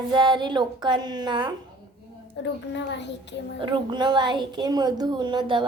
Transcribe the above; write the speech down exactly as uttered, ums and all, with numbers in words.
आजारी लोकांना रुग्णवाहिकेमध्ये रुग्णवाहिकेमधून दवा.